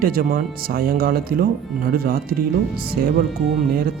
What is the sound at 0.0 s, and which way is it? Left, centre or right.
Speech, right.